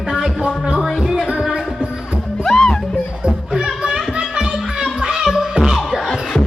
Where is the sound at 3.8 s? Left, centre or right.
Right.